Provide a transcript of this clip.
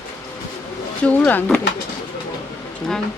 চূড় আংটি।